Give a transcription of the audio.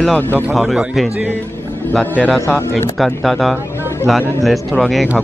언덕 바로 옆에 있는 라테라사 엔칸타다 라는 레스토랑에 가고.